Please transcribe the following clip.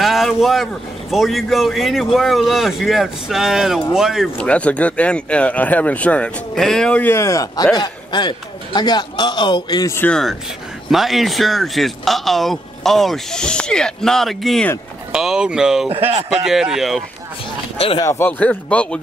Sign a waiver. Before you go anywhere with us, you have to sign a waiver. That's a good, and I have insurance. Hell yeah. I got uh-oh insurance. My insurance is uh-oh. Oh shit, not again. Oh no, spaghetti-o. Anyhow, folks, here's the boat we